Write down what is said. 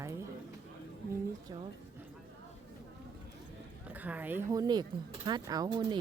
Minijob. ขาย Honig, hat auch Honig.